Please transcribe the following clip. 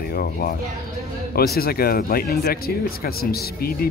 Oh, a lot. Oh, this is like a lightning deck too. It's got some speed.